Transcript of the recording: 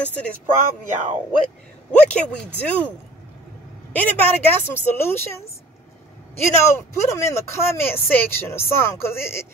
To this problem, y'all. What can we do? Anybody got some solutions? You know, put them in the comment section or something, because